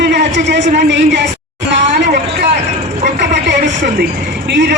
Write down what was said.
హత్య చేసిన ఏం చేస్తున్నా అని ఒక్క పట్టు ఏడుస్తుంది. ఈ.